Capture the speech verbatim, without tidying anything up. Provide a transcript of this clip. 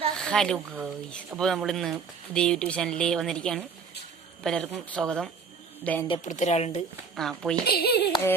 Hello guys, അപ്പോൾ നമ്മളിന്ന് പുതിയ യൂട്യൂബ് ചാനലിൽ വന്നിരിക്കുകയാണ്. അപ്പോൾ എല്ലാവർക്കും സ്വാഗതം. ദേ എന്റെ അപ്പുറത്തെ ഒരാളുണ്ട്. ആ പോയി.